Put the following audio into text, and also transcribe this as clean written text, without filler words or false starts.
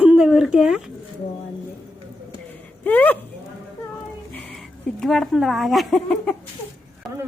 ఊరికే. బాగుంది. సిగ్గుపడుతుంది బాగా.